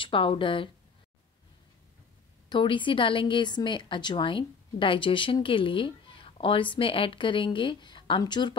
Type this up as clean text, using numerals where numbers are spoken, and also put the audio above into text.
Powder, थोड़ी सी डालेंगे इसमें अजवाइन डाइजेशन के लिए, और इसमें ऐड करेंगे अमचूर।